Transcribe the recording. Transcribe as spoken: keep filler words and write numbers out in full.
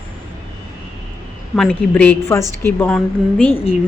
మనకి బ్రేక్ఫాస్ట్కి బాగుంటుంది. ఈవినింగ్.